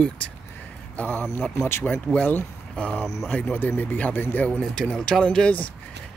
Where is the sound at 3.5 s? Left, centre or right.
Left.